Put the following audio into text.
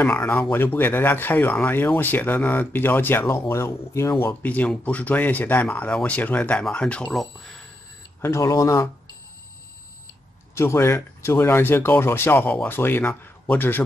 码呢，我就不给大家开源了，因为我写的呢比较简陋，因为我毕竟不是专业写代码的，我写出来代码很丑陋，很丑陋呢，就会让一些高手笑话我，所以呢，我只是。